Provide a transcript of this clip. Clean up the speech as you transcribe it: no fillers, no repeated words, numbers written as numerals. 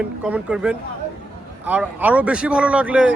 Comment করবেন, আর আরও বেশি ভালো লাগলে।